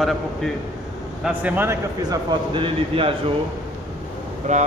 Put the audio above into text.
Porque na semana que eu fiz a foto dele, ele viajou para